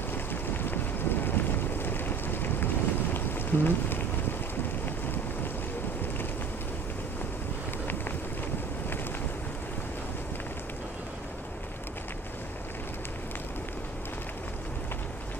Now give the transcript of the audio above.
(no speech)